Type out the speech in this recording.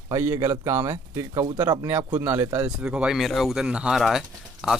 भाई ये गलत काम है, ठीक है। कबूतर अपने आप खुद नहा लेता है। जैसे देखो भाई मेरा कबूतर नहा रहा है, आप।